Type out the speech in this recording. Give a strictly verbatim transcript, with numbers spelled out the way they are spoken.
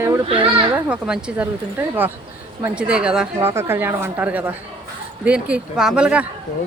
దేవుడి పేరు మీద ఒక మంచి జరుగుతుంటే మంచిదే కదా, లోక కళ్యాణం అంటారు కదా. దీనికి మామూలుగా.